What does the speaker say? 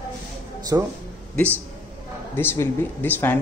So this will be, this fan.